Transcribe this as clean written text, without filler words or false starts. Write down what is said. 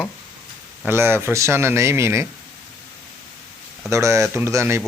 நல்ல ஃப்ரெஷ்ஷான நெய் மீன், அதோட துண்டு தான் நெய்.